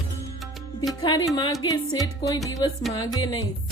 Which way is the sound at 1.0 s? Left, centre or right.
Centre.